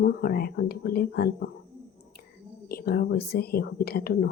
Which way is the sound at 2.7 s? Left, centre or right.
Left.